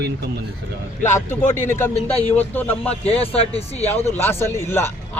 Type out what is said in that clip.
Income ಬಂದಿದೆ sir? ಇಲ್ಲ, 10 ಕೋಟಿ ಇನ್ಕಮ್ ಇಂದ ಇವತ್ತು ನಮ್ಮ ಕೆಎಸ್ಆರ್ಟಿಸಿ ಯಾವುದು ಲಾಸಲ್ಲಿ ಇಲ್ಲ.